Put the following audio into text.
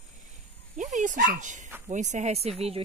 E é isso, gente. Vou encerrar esse vídeo.